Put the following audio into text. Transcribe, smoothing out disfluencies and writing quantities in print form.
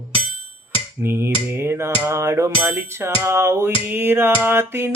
నీవేనాడు మలిచావు ఈ రాతిని.